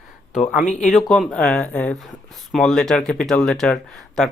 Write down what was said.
তো আমি এরকম small letter, capital letter, তারপর।